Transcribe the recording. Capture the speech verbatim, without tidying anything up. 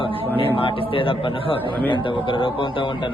నేను మాటిస్తే తప్పను. ఎంత ఉగ్ర రూపంతో ఉంటాను.